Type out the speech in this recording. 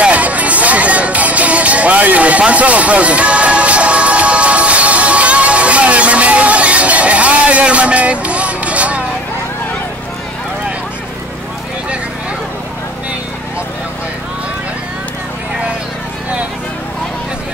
What are you, Rapunzel or Frozen? Come on, Little Mermaid. Say hi, Little Mermaid.